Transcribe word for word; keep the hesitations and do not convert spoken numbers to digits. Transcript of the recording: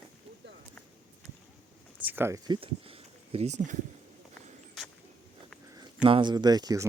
Цікаві квіти, різні. Назви деяких.